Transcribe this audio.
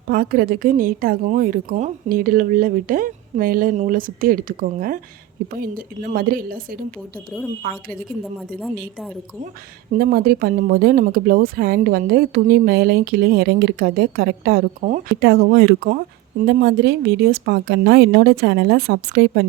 பார்க்குறதுக்கு நீட்டாகவும் இருக்கும். நீடில் உள்ளே விட்டு மேலே நூலை சுற்றி எடுத்துக்கோங்க. இப்போ இந்த மாதிரி எல்லா சைடும் போட்ட அப்புறம் நம்ம பார்க்குறதுக்கு இந்த மாதிரி தான் நீட்டாக இருக்கும். இந்த மாதிரி பண்ணும்போது நமக்கு ப்ளவுஸ் ஹேண்ட் வந்து துணி மேலேயும் கீழேயும் இறங்கியிருக்காது, கரெக்டாக இருக்கும், நீட்டாகவும் இருக்கும். இந்த மாதிரி வீடியோஸ் பார்க்கணுன்னா என்னோடய சேனலை சப்ஸ்கிரைப் பண்ணி.